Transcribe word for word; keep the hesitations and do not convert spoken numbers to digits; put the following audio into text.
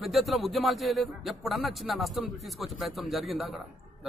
పెద్ద ఎత్తున ఉద్యమాలు చేయలేదు. ఎప్పుడన్నా చిన్న నష్టం తీసుకొచ్చే ప్రయత్నం జరిగిందా అక్కడ?